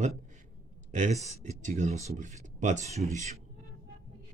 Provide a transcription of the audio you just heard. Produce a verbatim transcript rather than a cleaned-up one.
S est égal l'ensemble vide, pas de solution.